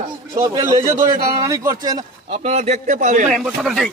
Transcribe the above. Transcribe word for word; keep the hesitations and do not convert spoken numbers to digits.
সর্পের লেজে ধরে টানাটানি করছেন, আপনারা দেখতে পাবেন।